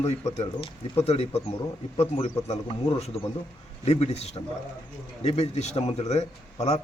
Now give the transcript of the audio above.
22, 22, 23, 23, 24, 3 ವರ್ಷದ ಬಂದು DBT system. DBT system ಅಂತ ಹೇಳಿದ್ರೆ ಫಲ.